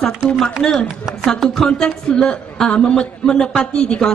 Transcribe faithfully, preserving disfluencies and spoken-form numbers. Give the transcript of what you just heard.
Satu makna, satu konteks le, uh, menepati di.